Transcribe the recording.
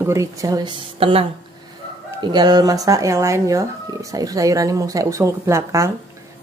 Rijal wis tenang. Tinggal masak yang lain ya. Sayur-sayuran ini mau saya usung ke belakang.